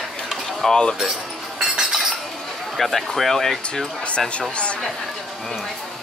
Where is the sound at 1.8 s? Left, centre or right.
Centre.